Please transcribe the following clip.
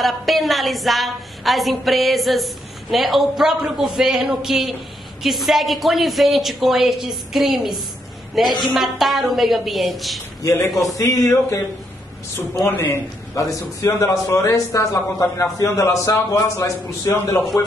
Penalizar as empresas, né, ou o próprio governo que segue conivente com estes crimes, né, de matar o meio ambiente. Y el ecocidio, que supone la destrucción de las florestas, la contaminación de las aguas, la expulsión de los pueblos.